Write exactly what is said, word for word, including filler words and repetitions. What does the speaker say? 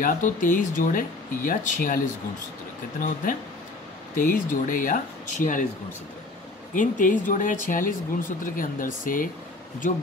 या तो तेईस जोड़े या छियालीस गुणसूत्र। कितने होते हैं? तेईस जोड़े या छियालीस गुणसूत्र। इन तेईस जोड़े या छियालीस गुणसूत्र के अंदर से जो।